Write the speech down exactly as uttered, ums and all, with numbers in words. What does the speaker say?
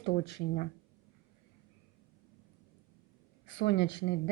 Оточення. Сонячний.